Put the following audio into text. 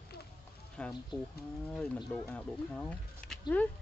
ហើមពោះហើយមិនដូរអាវដូរខោ។